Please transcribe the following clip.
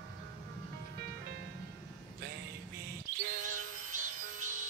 Baby girl.